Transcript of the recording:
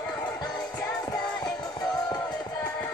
I just ever forever.